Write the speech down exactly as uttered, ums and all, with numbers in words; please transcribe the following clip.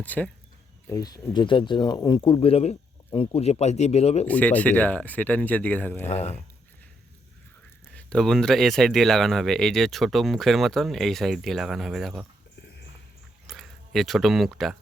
হচ্ছে এই যেটা যেন অঙ্কুর বেরোবে, অঙ্কুর যে পাশ দিয়ে বেরোবে ওই পাশ দিয়ে। সেটা সেটা নিচের দিকে থাকবে। হ্যাঁ। তো বন্ধুরা, এই সাইড দিয়ে লাগানো হবে, এই যে ছোট মুখের মতন এই সাইড দিয়ে লাগানো হবে। দেখো এই ছোট মুখটা।